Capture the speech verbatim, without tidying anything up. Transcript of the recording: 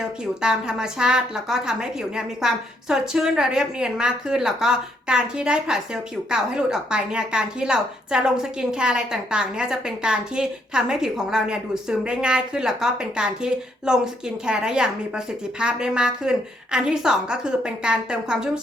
ลล์ผิวตามธรรมชาติ แล้วก็ทำให้ผิวเนี่ยมีความสดชื่นและเรียบเนียนมากขึ้น แล้วก็การที่ได้ผลัดเซลล์ผิวเก่าให้หลุดออกไปเนี่ยการที่เราจะลงสกินแคร์อะไรต่างๆเนี่ยจะเป็นการที่ทำให้ผิวของเราเนี่ยดูดซึมได้ง่ายขึ้น แล้วก็เป็นการที่ลงสกินแคร์ได้อย่างมีประสิทธิภาพได้มากขึ้น อันที่สองก็คือเป็นการเติมความชุ่ม